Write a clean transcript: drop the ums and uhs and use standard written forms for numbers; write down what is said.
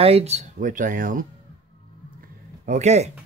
Which I am. Okay.